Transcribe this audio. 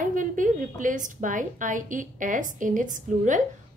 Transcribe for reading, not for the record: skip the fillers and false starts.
Will be replaced by IES in its plural.